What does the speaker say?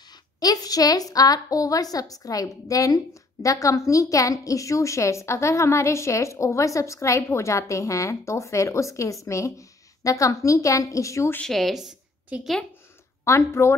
If shares are over subscribed then the company can issue shares. अगर हमारे shares over subscribe हो जाते हैं तो फिर उस केस में the company can issue shares, ठीक है, ऑन प्रो।